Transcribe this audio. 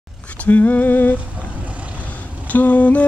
그대 떠나.